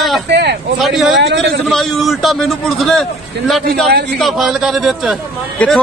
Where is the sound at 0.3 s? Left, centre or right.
Right.